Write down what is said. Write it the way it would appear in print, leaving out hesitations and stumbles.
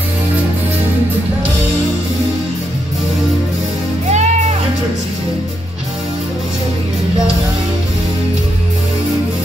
Your turn, CJ. Don't tell me you love me.